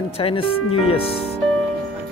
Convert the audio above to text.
Chinese New Year's.